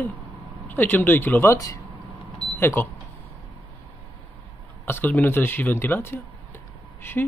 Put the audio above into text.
Să zicem 2 kW, eco. A scăzut, bineînțeles, și ventilația și